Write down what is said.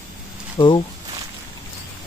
औ।